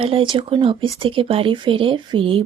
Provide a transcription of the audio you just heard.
বেলায় যখন অফিস থেকে বাড়ি ফেরে, ফিরেই।